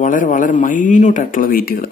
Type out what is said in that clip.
വളരെ വളരെ മൈന്യൂട്ടായിട്ടുള്ള വെയിറ്റുകൾ.